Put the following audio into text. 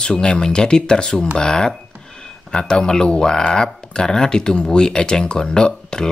Sungai menjadi tersumbat atau meluap karena ditumbuhi eceng gondok.